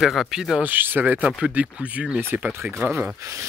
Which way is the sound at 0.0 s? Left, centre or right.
Centre.